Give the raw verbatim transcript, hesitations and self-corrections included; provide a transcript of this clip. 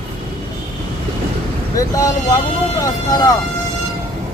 बेताल वागणूक असणारा.